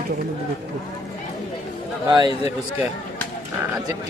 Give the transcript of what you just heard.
ভাই, এই যে ফুচকা।